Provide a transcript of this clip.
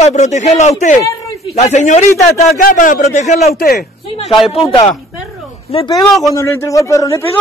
Para protegerla a usted. La señorita está acá para protegerla a usted. Hija de puta. Le pegó cuando le entregó el perro, le pegó.